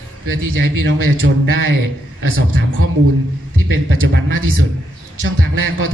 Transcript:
เพื่อที่จะให้พี่น้องประชาชนได้สอบถามข้อมูลที่เป็นปัจจุบันมากที่สุด ช่องทางแรกก็